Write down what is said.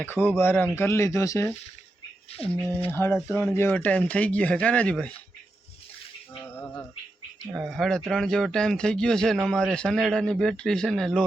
ખૂબ આરામ કરી લીધો છે અને 3:30 જેવો ટાઈમ થઈ ગયો છે. કા રાજુભાઈ? 3:30 જેવો ટાઈમ થઈ ગયો છે ને અમારે સનેડાની બેટરી છે ને લો.